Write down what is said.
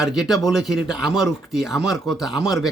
আর যেটা বলেছেন এটা আমার উক্তি, আমার কথা, আমার।